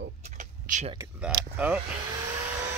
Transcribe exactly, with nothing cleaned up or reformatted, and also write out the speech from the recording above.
Check that out.